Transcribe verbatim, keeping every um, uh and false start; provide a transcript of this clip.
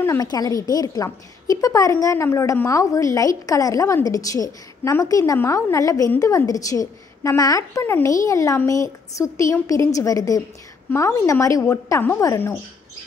நம்ம கிளறிட்டே இருக்கலாம். இப்போ பாருங்கள், நம்மளோட மாவு லைட் கலரில் வந்துடுச்சு. நமக்கு இந்த மாவு நல்லா வெந்து வந்துடுச்சு. நம்ம ஆட் பண்ண நெய் எல்லாமே சுற்றியும் பிரிஞ்சு வருது. மாவு இந்த மாதிரி ஒட்டாமல் வரணும்.